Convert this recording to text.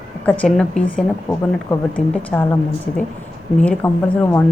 ఒక చిన్న పీస్ అయినా కోకోనట్ కొబ్బరి తింటే చాలా మంచిది. మీరు కంపల్సరీ.